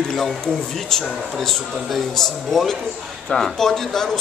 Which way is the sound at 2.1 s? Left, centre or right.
Centre.